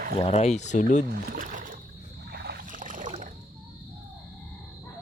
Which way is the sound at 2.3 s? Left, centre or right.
Right.